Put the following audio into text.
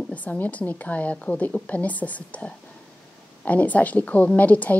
The Samyutta Nikaya, called the Upanisa Sutta, and it's actually called Meditation.